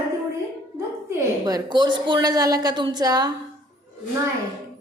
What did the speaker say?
तेवढी दुखते. बर, कोर्स पूर्ण झाला का तुमचा? नाही.